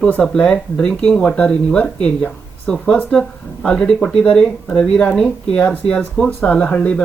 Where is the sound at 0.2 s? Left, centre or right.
Centre.